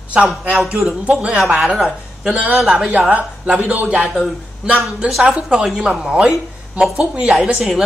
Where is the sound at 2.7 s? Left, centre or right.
Centre.